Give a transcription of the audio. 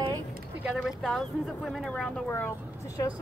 Together with thousands of women around the world to show